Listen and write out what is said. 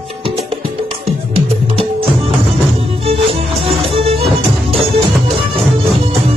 (no speech)